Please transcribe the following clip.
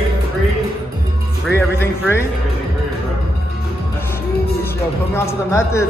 Free. Free, everything free? Everything free, bro. Jeez, yo, put me onto the method.